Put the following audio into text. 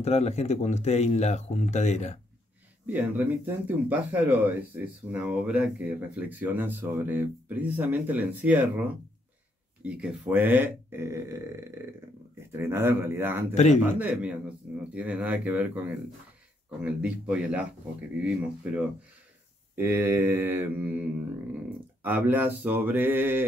La gente cuando esté ahí en la juntadera? Bien, Remitente un pájaro es una obra que reflexiona sobre precisamente el encierro y que fue estrenada en realidad antes de la pandemia, no tiene nada que ver con el dispo y el aspo que vivimos, pero habla sobre